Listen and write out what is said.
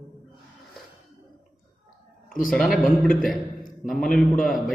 ಅದು ಸಡನ್ನಾಗಿ ಬಂದುಬಿಡುತ್ತೆ. ನಮ್ಮ ಮನೇಲಿ ಕೂಡ.